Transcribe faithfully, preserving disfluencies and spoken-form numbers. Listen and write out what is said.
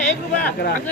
एक रुपया.